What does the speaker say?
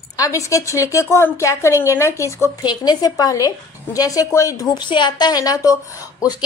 अब इसके छिलके को हम क्या करेंगे ना कि इसको फेंकने से पहले, जैसे कोई धूप से आता है ना तो उसके